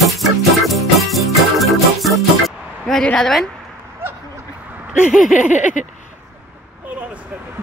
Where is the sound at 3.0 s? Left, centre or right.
Centre.